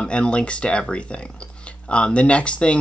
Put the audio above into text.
And links to everything. The next thing